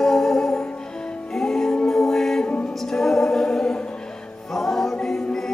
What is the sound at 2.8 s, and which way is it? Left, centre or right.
A capella, centre.